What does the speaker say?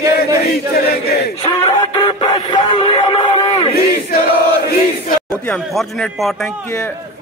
नहीं चलेंगे। शिवरात्रि पे सैलरी हमारी। बहुत ही अनफॉर्चुनेट पार्ट है कि।